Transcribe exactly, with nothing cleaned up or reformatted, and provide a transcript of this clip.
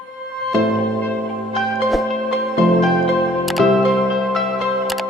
(no speech)